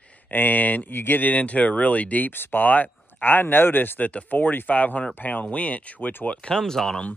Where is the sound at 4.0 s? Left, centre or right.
Left.